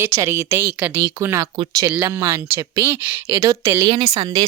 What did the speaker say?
జరిగితే ఇక నీకు నాకు చెల్లమ్మ అని చెప్పి ఏదో తెలియని సందేశం.